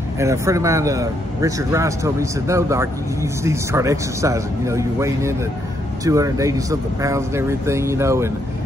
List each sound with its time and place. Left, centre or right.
0.2 s a man's voice: centre